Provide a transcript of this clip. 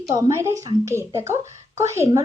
ก็ไม่ได้สังเกต แต่ก็เห็นว่า